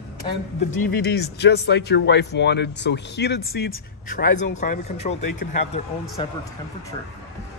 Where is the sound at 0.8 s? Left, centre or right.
Left.